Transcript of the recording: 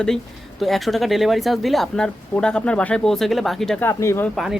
দিই। তো 100 টাকা ডেলিভারি চার্জ দিলে আপনার প্রোডাক্ট আপনার বাসায় পৌঁছে গেলে বাকি টাকা আপনি এইভাবে পানি।